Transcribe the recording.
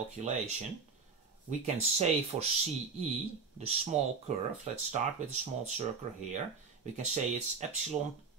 Calculation, we can say for CE, the small curve, let's start with a small circle here, we can say it's epsilon.